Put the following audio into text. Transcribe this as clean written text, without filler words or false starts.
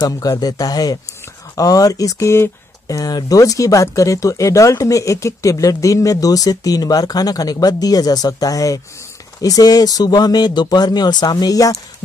कम कर देता है। और इसके डोज की बात करें तो एडल्ट में एक एक टेबलेट दिन में 2 से 3 बार खाना खाने के बाद दिया जा सकता है। इसे सुबह में, दोपहर में और शाम में या।